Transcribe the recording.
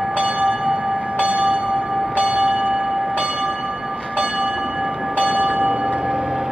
(no speech)